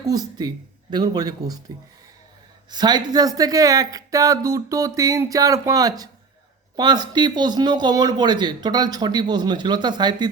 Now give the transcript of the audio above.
কুস্তি, দেখুন পড়েছে কুস্তি। সাহিত্য ইতিহাস থেকে একটা, দুটো, তিন, চার, পাঁচ, পাঁচটি প্রশ্ন কমন পড়েছে। টোটাল 6টি প্রশ্ন ছিল, অর্থাৎ সাহিত্য।